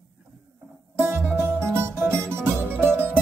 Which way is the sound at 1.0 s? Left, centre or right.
Right.